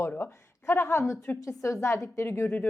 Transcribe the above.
Karahanlı Türkçesi özellikleri görülür.